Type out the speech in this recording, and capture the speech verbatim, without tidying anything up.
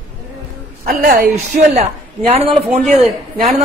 അല്ല, ഇഷ്യൂ അല്ല. ഞാൻ നാളെ ഫോൺ ചെയ്ത് ഞാൻ.